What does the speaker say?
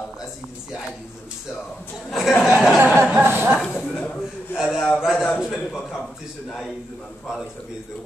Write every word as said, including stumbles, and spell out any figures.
As you can see, I use them, so. And uh, right now I'm training for a competition. I use them and the products amazing.